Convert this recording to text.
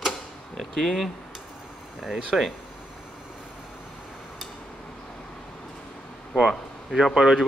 E aqui, é isso aí. Ó, já parou de